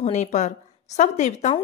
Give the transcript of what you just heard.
होने पर सब देवताओं।